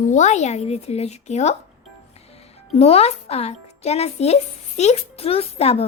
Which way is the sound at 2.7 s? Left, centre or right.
Left.